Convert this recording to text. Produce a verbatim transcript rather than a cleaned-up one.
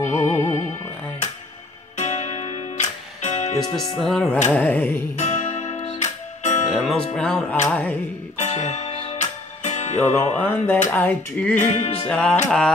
It's the sunrise and those brown eyes, yes. You're the one that I desire.